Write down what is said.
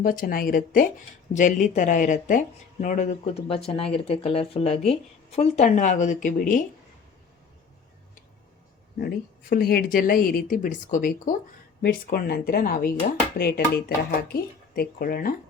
ಚೆನ್ನಾಗಿರುತ್ತೆ, ಜಲ್ಲಿ ಥರ ಇರುತ್ತೆ, ನೋಡೋದಕ್ಕೂ ತುಂಬ ಚೆನ್ನಾಗಿರುತ್ತೆ ಕಲರ್ಫುಲ್ಲಾಗಿ. ಫುಲ್ ತಣ್ಣಗಾಗೋದಕ್ಕೆ ಬಿಡಿ. ನೋಡಿ, ಫುಲ್ ಹೆಡ್ಜೆಲ್ಲ ಈ ರೀತಿ ಬಿಡಿಸ್ಕೋಬೇಕು. ಬಿಡಿಸ್ಕೊಂಡ ನಂತರ ನಾವೀಗ ಪ್ಲೇಟಲ್ಲಿ ಈ ಥರ ಹಾಕಿ ತೆಕ್ಕೊಳ್ಳೋಣ.